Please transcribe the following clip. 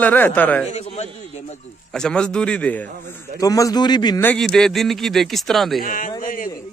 रहता रहे। अच्छा, मजदूरी दे है। तो मजदूरी महीने की दे, दिन की दे, किस तरह दे है?